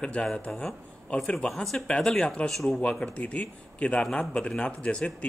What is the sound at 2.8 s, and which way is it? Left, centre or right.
Speech, centre.